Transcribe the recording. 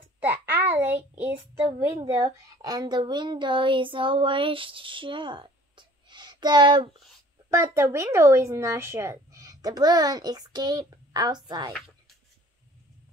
The attic is the window, and the window is always shut. But the window is not shut. The balloon escaped outside.